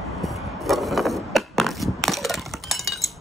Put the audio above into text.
(no speech)